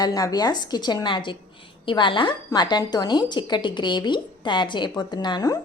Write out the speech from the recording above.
Navya's kitchen magic. ఇవాళ మటన్తోని చిక్కటి gravy తయారు చేయబోతున్నాను.